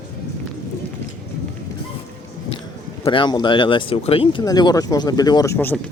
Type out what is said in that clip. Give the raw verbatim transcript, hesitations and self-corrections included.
Прямо далі Лесі Українки, наліворуч можна, ліворуч можна.